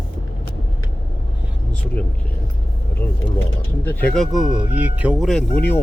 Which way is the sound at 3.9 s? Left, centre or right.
Centre.